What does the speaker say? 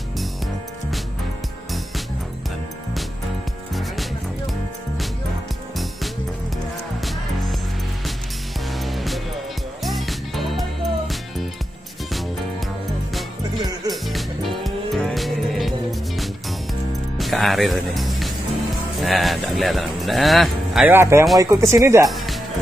Ke Ariel ini. Nah, tidak kelihatan. Nah, ayo ada yang mau ikut ke sini enggak?